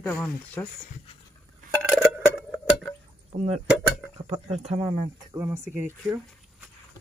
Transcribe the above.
Devam edeceğiz. Bunlar kapakları tamamen tıklaması gerekiyor.